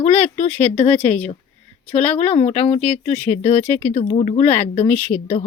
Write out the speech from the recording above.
একটু সেদ্ধ হয়েছে, এই যে ছোলাগুলো মোটামুটি একটু সেদ্ধ হয়েছে, কিন্তু বুটগুলো একদমই সেদ্ধ।